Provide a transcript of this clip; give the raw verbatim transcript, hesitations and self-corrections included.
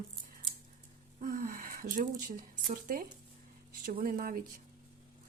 Живучі сорти, що вони навіть.